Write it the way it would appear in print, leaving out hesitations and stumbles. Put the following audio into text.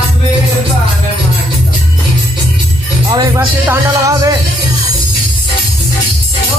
अब एक बार फिर तांडव लगा दे।